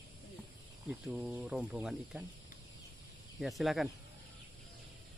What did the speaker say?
Itu rombongan ikan. Ya, silakan.